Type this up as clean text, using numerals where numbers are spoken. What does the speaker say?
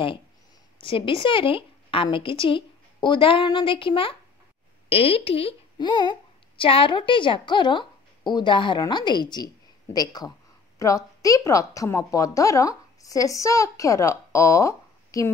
ସେ ବିଷୟରେ ଆମେ କିଛି ଉଦାହରଣ ଦେଖିବା। ଏଇଠି ମୁଁ ଚାରୋଟି ଯାକର ଉଦାହରଣ ଦେଇଛି। ଦେଖ, ପ୍ରତି ପ୍ରଥମ ପଦର ଶେଷ ଅକ୍ଷର ଅ।